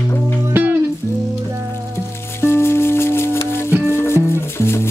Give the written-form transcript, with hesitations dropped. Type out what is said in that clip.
(no speech)